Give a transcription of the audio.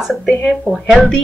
सकते हैं for healthy.